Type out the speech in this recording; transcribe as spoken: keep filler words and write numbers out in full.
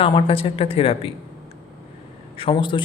আমার কাছে একটা থেরাপি। সমস্ত।